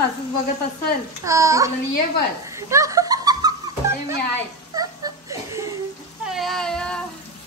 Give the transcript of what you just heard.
असंच बघत असेल, ती बोलेल, ये बस, ये मी आहे.